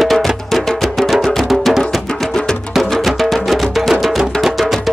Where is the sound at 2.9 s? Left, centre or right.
Centre.